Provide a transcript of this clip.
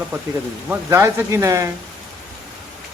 पत्रिका दिली, मग जायचं की नाही?